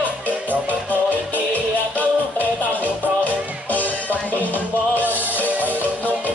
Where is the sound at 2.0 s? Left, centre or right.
Left.